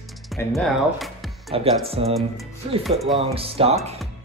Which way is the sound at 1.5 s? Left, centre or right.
Centre.